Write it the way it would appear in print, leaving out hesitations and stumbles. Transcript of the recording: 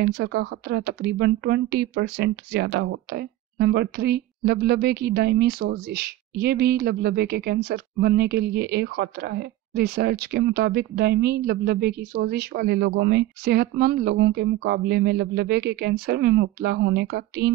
Cancer का ख़तरा तकरीबन 20% ज़्यादा होता है। नंबर 3, लबलबे की दायमी सोजिश। ये भी लबलबे के कैंसर बनने के लिए एक ख़तरा है। रिसर्च के मुताबिक दायमी लबलबे की सोजिश वाले लोगों में सेहतमंद लोगों के मुकाबले में लबलबे के कैंसर में मुब्तला होने का 3